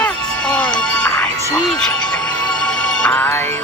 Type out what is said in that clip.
I G. I.